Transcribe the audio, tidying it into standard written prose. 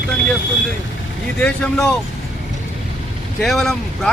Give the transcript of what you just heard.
చేస్తుంది. ఈ దేశంలో కేవలం.